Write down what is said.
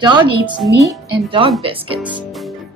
Dog eats meat and dog biscuits.